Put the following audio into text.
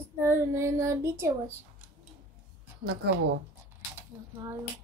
Знаю, наверное, обиделась. На кого? Не знаю.